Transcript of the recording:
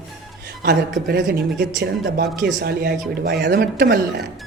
அதற்கு பிறகு நீ மிகச்சிறந்த பாக்கியசாலியாகி விடுவாய். அது மட்டுமல்ல,